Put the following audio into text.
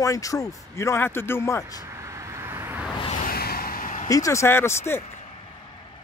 Truth. You don't have to do much. He just had a stick.